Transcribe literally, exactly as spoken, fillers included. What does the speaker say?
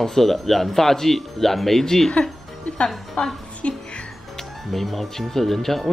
色的染发剂、染眉剂。染发剂。眉毛金色，人家。